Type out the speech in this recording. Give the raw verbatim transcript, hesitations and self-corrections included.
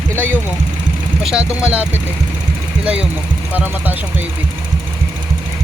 Ilayo mo. Masyadong malapit eh. Ilayo mo para mataas yung K B.